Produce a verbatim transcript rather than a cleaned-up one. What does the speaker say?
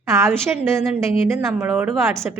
ആവശ്യമുണ്ടെന്നുണ്ടെങ്കിൽ നമ്മളോട് വാട്സപ്പിൽ.